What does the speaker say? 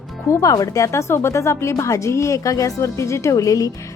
खूप आवडते. आता सोबतच आपली भाजी ही एका गॅसवरती जी ठेवलेली.